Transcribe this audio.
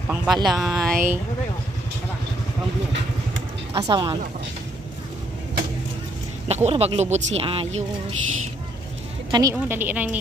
Pangbalay. Asa man? Dako ra baglubot si Ayush. Kani oh, dali ra ni.